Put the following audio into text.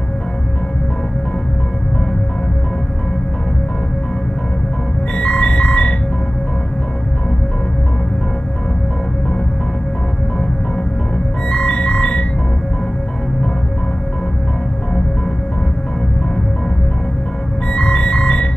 (no speech)